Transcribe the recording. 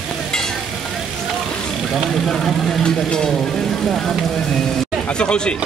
Eta hemen emakume handitako 30. Atzo jauzi.